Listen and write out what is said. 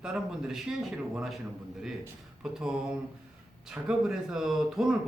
다른 분들이 CNC를 원하시는 분들이 보통 작업을 해서 돈을